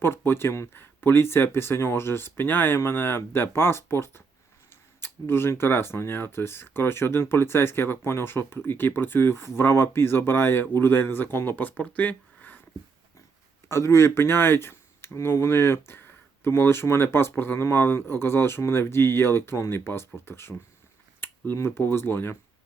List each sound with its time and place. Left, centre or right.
0.0 s speech: left
13.7 s speech: left